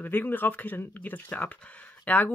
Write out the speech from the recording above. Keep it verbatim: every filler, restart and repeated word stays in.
Bewegung drauf kriegt, dann geht das wieder ab. Ergo,